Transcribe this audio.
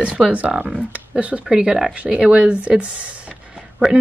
This was pretty good actually. It's written